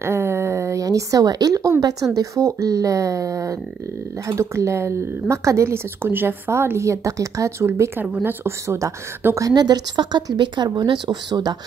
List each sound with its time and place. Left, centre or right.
0.0 s a sound: right
2.1 s speech: right
8.0 s speech: right
9.5 s speech: right